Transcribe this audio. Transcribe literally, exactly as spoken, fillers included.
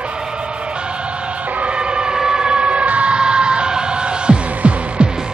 (no speech)